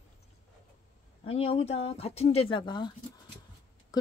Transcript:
아니, 여기다 같은 데다가.